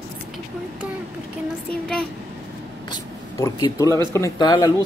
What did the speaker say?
¿Qué importa? ¿Por qué no sirve? Pues porque tú la ves conectada a la luz.